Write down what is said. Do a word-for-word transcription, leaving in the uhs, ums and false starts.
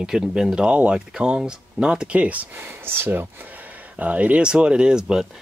And couldn't bend at all like the Kongs. Not the case. So uh, it is what it is, but